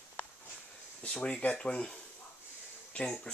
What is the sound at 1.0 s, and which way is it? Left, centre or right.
Speech, centre.